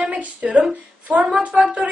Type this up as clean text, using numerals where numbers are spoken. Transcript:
Demek istiyorum. Format Factory.